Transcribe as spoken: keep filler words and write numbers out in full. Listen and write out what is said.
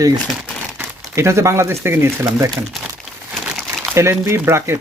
পেয়ে গেছে। এটা হচ্ছে বাংলাদেশ থেকে নিয়েছিলাম, দেখেন, এলএনবি ব্রাকেট।